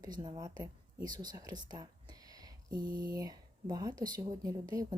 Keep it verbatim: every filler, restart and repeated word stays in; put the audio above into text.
Пізнавати Ісуса Христа. І багато сьогодні людей, вони